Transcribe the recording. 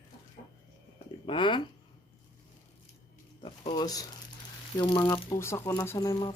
Diba? Tapos, yung mga pusa ko, nasa na yung mga